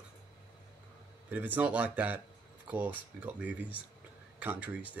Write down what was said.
But if it's not like that, of course, we've got movies, countries.